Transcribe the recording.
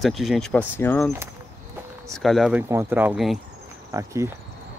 Bastante gente passeando. Se calhar vai encontrar alguém aqui.